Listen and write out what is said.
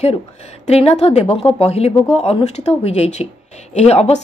ପକ୍ଷରୁ ତ୍ରିନାଥ ଦେବଙ୍କ ପହିଲି ଭୋଗ ଅନୁଷ୍ଠିତ ହୋଇଯାଇଛି। ଏହି ଅବସରରେ।